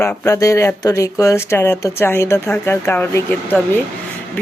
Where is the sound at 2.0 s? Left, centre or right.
Left.